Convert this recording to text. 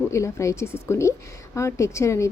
ఇలా ఫ్రై చేసేసుకొని ఆ టెక్స్చర్ అనేది.